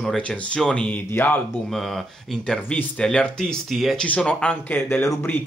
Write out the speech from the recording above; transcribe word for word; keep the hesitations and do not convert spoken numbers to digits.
Recensioni di album, interviste agli artisti e ci sono anche delle rubriche.